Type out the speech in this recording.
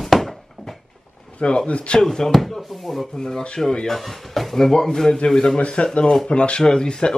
So there's two, so I'll just open one up and then I'll show you. And then what I'm going to do is I'm going to set them up and I'll show you set